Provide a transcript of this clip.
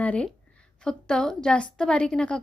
आहे. फक्त जास्त बारीक नका.